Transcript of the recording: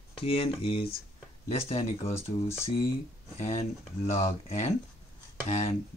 Tn is less than equals to Cn log n, and